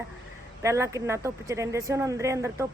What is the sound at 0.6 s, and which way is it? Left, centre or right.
Speech, centre.